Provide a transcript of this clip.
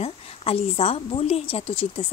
Aliza boleh jatuh cinta.